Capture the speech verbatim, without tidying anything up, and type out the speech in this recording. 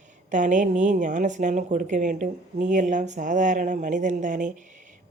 தானே நீ ஞானஸ்நானம் கொடுக்க வேண்டும்? நீயெல்லாம் சாதாரண மனிதன்தானே?